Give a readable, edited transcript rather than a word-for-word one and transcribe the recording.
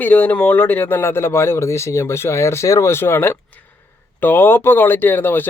20-ന് മുകളിലോട്ട് 24-ലെ പാല് പ്രതീക്ഷിക്കാം. പശു അയർഷെയർ പശുവാണ്. ടോപ്പ് ക്വാളിറ്റി വരുന്ന പശു.